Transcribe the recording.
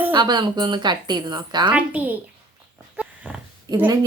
അപ്പൊ നമുക്കൊന്ന് കട്ട് ചെയ്ത് നോക്കാം. കട്ട് ചെയ്യാം. ഇതിനെ.